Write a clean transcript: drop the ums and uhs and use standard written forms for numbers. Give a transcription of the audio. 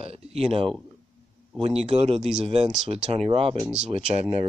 You know, when you go to these events with Tony Robbins, which I've never